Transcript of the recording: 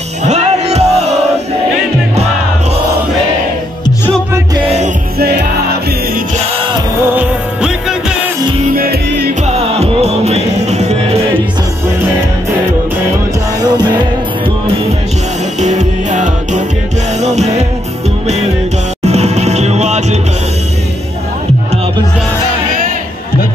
हर रोज इन ख्वाबों में छुप के से आ भी जाओ, एक दिन मेरी बाहों में तेरे ही सपने अंधेरों में उजालों में, तू ही नशा है तेरी आंखों के प्यालों में, तू मेरे क्यों आजकल अब ज़्यादा है।